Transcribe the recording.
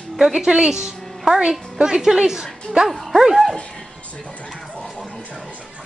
Go get your leash. Hurry. Go get your leash. Go. Hurry.